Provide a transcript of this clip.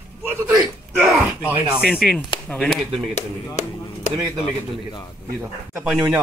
1, 2, 3! Okay na, okay. Pin, pin. Okay na. Dumikit, dumikit, dumikit. Dumikit, dumikit, dumikit. Dito. Sa panyo niya.